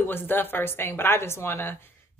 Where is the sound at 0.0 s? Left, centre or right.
Left.